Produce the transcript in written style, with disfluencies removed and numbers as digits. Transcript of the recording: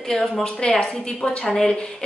Que os mostré así tipo Chanel.